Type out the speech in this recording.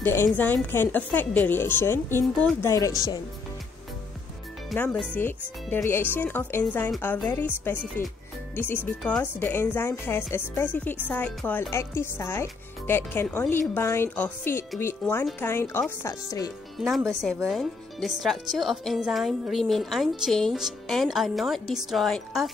The enzyme can affect the reaction in both directions. Number 6, the reaction of enzyme are very specific. This is because the enzyme has a specific site called active site that can only bind or fit with one kind of substrate. Number 7, the structure of enzyme remain unchanged and are not destroyed after